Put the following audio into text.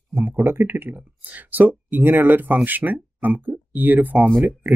നമുക്കിവിടെ കിട്ടിയിട്ടുള്ളത്. സോ ഇങ്ങനെയുള്ളൊരു ഫംഗ്ഷനെ നമുക്ക് ഈ ഒരു ഫോമിൽ